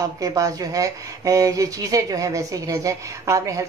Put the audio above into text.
आपके पास जो है ये चीज़ें जो है वैसे ही रह जाएँ। आपने।